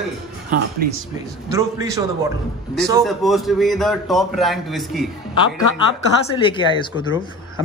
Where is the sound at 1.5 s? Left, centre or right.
Centre.